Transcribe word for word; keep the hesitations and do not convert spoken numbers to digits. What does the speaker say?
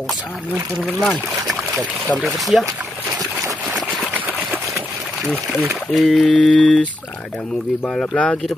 Sangat melumpur teman-teman. Kita cuci sampai bersih ya. Ih, ih, ih, ada mobil balap lagi.